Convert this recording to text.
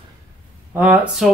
So